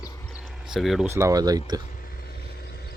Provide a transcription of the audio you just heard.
सगळे ऊस लावायचा इथं.